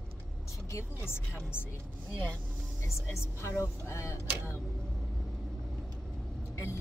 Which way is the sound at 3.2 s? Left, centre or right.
Left.